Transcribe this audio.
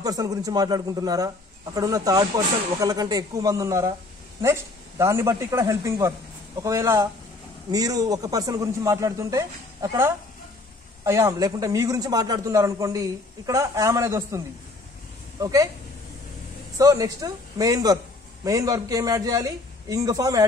Person గురించి మాట్లాడుకుంటున్నారా, అక్కడ ఉన్న థర్డ్ పర్సన్ ఒకళ్ళకంటే ఎక్కువ మంది ఉన్నారా. నెక్స్ట్ దాన్ని బట్టి ఇక్కడ హెల్పింగ్ వర్బ్. ఒకవేళ మీరు ఒక పర్సన్ గురించి మాట్లాడుతుంటే అక్కడ I am, లేకుంటే మీ గురించి మాట్లాడుతున్నారు అనుకోండి, ఇక్కడ యామ్ అనేది వస్తుంది. Okay, so next main verb. Main వర్బ్కి ఏం యాడ్ చేయాలి? Ing form add.